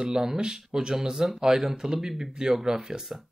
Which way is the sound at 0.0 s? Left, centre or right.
Centre.